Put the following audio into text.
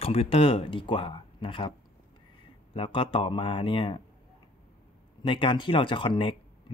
คอมพิวเตอร์ดีกว่านะครับ แล้วก็ต่อมาเนี่ย ในการที่เราจะ connect